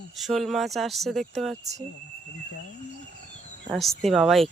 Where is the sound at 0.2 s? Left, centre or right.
Centre.